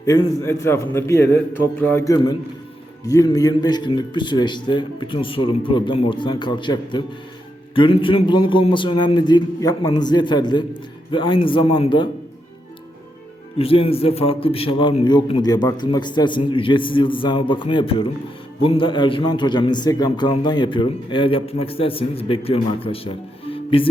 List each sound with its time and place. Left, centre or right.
0.0 s a man's voice: centre
13.6 s a man's voice: left
23.5 s music: left